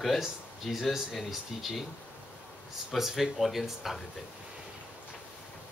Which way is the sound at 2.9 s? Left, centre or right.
Centre.